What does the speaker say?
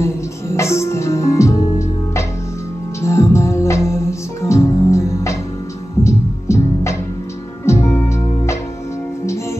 Make you stay. Now my love is gone away.